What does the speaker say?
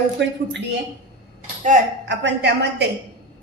उकळी फुटली आहे, तर आपण त्यामध्ये